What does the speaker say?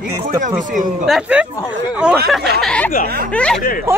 In Korea we say unga. That's it? Oh.